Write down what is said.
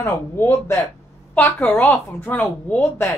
To ward that fucker off. I'm trying to ward that.